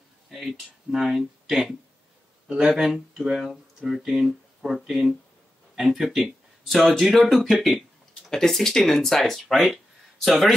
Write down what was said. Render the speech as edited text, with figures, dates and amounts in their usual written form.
8, 9, 10, 11, 12, 13, 14, and 15. So 0 to 15, that is 16 in size, right? So very